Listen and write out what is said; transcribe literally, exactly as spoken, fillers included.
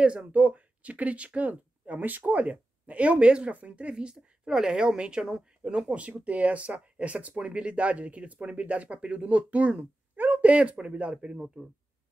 Não estou te criticando. É uma escolha. Eu mesmo já fui em entrevista, falei, olha, realmente eu não, eu não consigo ter essa, essa disponibilidade. Ele queria disponibilidade para período noturno. Eu não tenho disponibilidade para período noturno.